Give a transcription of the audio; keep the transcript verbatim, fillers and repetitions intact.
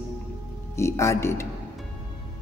he added.